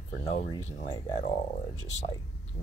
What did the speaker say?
For no reason, like, at all. Or just like